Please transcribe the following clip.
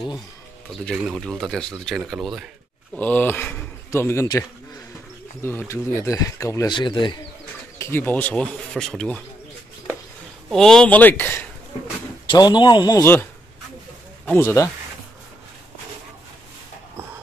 Tate jai kena hotel tate ase, tate jai kena khai lobo de. To ami khan je etu hotel tu yate khabole ase, yate ki ki pabo sabo, first hudibo. Oh, malik. Chao nong rong mong ze. Ang ze da.